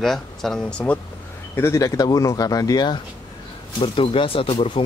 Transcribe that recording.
Sarang semut itu tidak kita bunuh karena dia bertugas atau berfungsi.